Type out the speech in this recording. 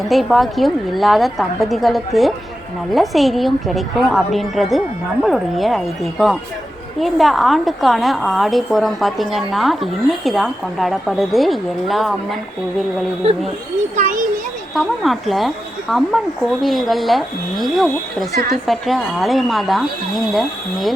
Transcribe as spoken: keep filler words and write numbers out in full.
குழந்தை பாக்கியம் இல்லாத தம்பதிகளுக்கு நல்ல செய்தியும் கிடைக்கும் அப்படின்றது நம்மளுடைய ஐதீகம். இந்த ஆண்டுக்கான ஆடிப்பூரம் பார்த்திங்கன்னா இன்னைக்கு தான் கொண்டாடப்படுது எல்லா அம்மன் கோவில்களிலுமே. தமிழ்நாட்டில் அம்மன் கோவில்களில் மிகவும் பிரசித்தி பெற்ற ஆலயமாக தான் இந்த மேல்.